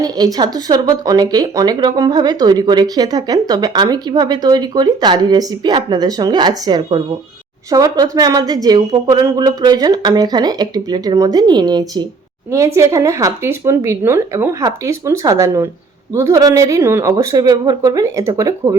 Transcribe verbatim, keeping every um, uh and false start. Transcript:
এই ছাতুর শরবত অনেকেই অনেক রকমভাবে তৈরি করে খেয়ে থাকেন, তবে আমি কিভাবে তৈরি করি তারই রেসিপি আপনাদের সঙ্গে আজ শেয়ার করব। সবার প্রথমে আমাদের যে উপকরণগুলো প্রয়োজন আমি এখানে একটি প্লেটের মধ্যে নিয়ে নিয়েছি। নিয়েছি এখানে half টি স্পুন বিট নুন এবং হাফ টি স্পুন সাদা নুন। দু ধরনেরই নুন অবশ্যই ব্যবহার করবেন, এতে করে খুবই।